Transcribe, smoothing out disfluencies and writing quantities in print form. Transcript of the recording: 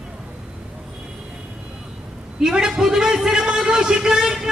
ഇവിടെ പുതുവത്സരം ആഘോഷിക്കാൻ.